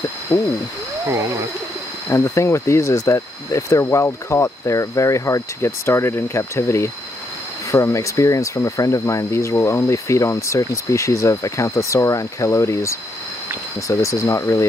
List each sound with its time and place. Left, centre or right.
0.3 s speech: left
2.0 s speech: left